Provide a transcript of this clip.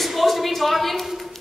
Supposed to be talking?